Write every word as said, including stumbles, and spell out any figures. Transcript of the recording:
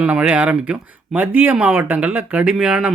மழை ஆரம்பிக்கும். மத்திய மாவட்டங்களில் கடுமையான.